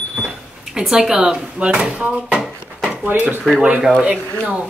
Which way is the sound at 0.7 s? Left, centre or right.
Centre.